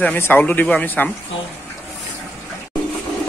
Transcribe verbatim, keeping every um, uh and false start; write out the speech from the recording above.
আমি চাউলটো দিব, আমি চাম।